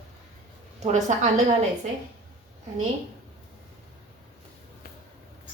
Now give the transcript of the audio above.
थोडंसं आलं घालायचं आहे आणि.